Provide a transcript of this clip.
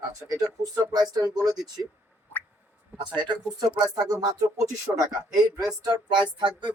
আচ্ছা, এটা খুচরা প্রাইসটা আমি বলে দিচ্ছি। আচ্ছা, এটা খুচরা প্রাইস থাকবে মাত্র 2500 টাকা। এই ড্রেসটার প্রাইস থাকবে।